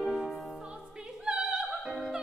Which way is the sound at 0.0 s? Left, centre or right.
Centre.